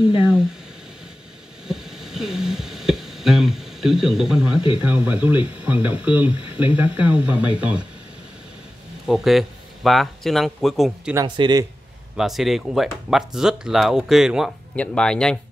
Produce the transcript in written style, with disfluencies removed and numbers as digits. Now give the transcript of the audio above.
Nào. Nam, Thứ trưởng Bộ Văn hóa Thể thao và Du lịch Hoàng Đạo Cương đánh giá cao và bày tỏ. Ok, và chức năng cuối cùng, chức năng CD. Và CD cũng vậy, bắt rất là ok đúng không ạ? Nhận bài nhanh.